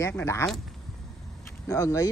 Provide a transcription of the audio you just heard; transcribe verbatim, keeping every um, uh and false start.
Giác nó đã lắm, nó ưng ý.